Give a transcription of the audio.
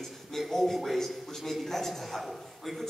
May all be ways which may be better to help. We put